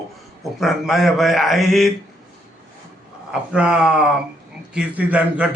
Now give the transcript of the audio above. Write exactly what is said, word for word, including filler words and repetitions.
ઉપરાંત માયાભાઈ આહિર, આપણા કીર્તિદાન ગઢ.